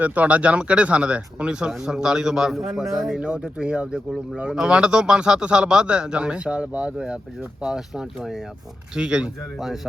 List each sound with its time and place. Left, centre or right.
0.0 s speech: right; by 3.2 s centre
3.2 s speech: right
7.6 s speech: centre